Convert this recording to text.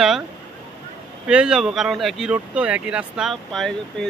পেয়ে যাবো, কারণ একই রোড তো, একই রাস্তা পেয়ে।